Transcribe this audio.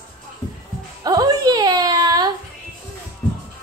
Oh yeah!